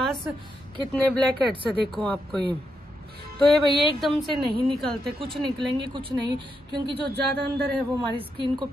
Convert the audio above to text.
कितने black heads है देखो आपको ये। तो ये भैया एकदम से नहीं निकलते, कुछ निकलेंगे कुछ नहीं, क्योंकि जो ज्यादा अंदर है वो हमारी स्किन को।